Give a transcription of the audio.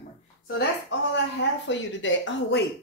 So that's all I have for you today. Oh, wait.